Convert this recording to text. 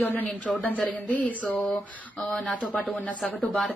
నేను చూడడం జరిగింది. సో నాతో పాటు ఉన్న సగటు భారత